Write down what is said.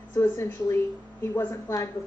So essentially, he wasn't flagged before.